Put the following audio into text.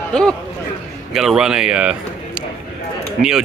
Ooh. Got to run a Neo.